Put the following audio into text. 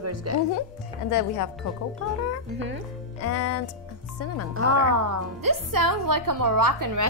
Is good. And then we have cocoa powder and cinnamon powder. Oh, this sounds like a Moroccan.